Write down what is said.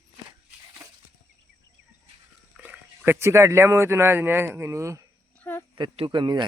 कच्ची काढल्यामुळे तुला आज तत्तू कमी झाली.